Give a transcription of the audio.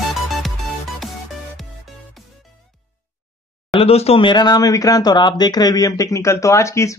Hello दोस्तों, मेरा नाम है विक्रांत और आप देख रहे हैं वीएम टेक्निकल। तो आज की इस